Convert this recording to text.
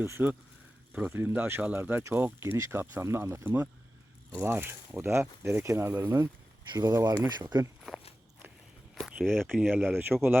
Videosu profilimde aşağılarda çok geniş kapsamlı anlatımı var. O da dere kenarlarının şurada da varmış bakın. Suya yakın yerlerde çok olan.